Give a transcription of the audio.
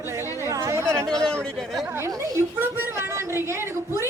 ரெண்டு கல்யாணம் பண்ணிட்டாரு. என்ன இவ்வளவு பேர் வேணான்றீங்க? எனக்கு புரியல.